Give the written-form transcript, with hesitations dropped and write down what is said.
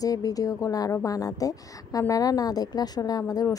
যে ভিডিওগুলো আরও বানাতে। আপনারা না দেখলে আসলে আমাদের।